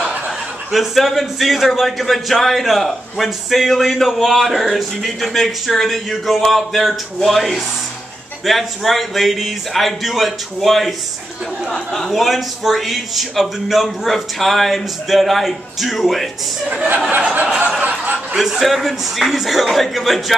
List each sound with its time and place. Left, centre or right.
0.7 s a man's voice: centre
11.7 s speech: centre
12.1 s a man's voice: centre
17.1 s a sound: right
18.4 s a man's voice: centre